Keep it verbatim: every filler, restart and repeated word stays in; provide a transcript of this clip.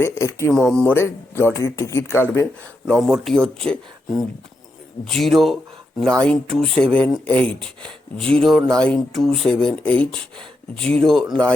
একটি নম্বরের লটারির টিকিট কাটবেন। নম্বরটি হচ্ছে zero nine two seven eight, zero nine two seven eight, zero nine.